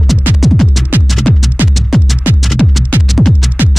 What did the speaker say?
(no speech)